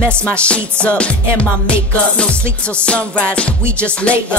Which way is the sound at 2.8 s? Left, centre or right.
Left.